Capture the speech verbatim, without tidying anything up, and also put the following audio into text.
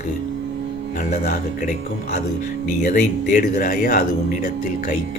நல்லதாக கிடைக்கும். அது நீ எதை தேடுகிறாயோ அது உன்னிடத்தில் கைக்கு.